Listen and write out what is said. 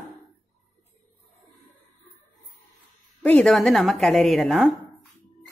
இப்போ இதை வந்து நம்ம கிளறிடலாம்.